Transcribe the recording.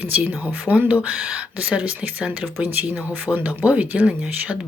Пенсійного фонду, до сервісних центрів пенсійного фонду або відділення Ощадбанку.